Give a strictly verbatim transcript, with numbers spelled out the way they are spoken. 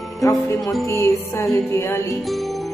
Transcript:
Anfle monte san rete an li.